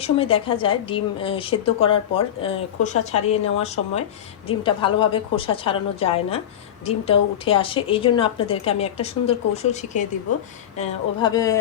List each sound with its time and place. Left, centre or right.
0.0 s a woman's voice: centre